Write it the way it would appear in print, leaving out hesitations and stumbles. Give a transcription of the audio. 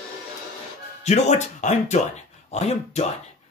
You know what? I'm done. I am done.